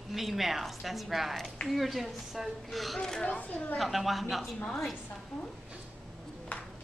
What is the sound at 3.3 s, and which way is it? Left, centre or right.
Speech, left.